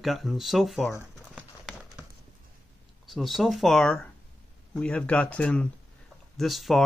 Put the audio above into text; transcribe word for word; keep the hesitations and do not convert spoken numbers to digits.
Gotten so far. So, so far we have gotten this far.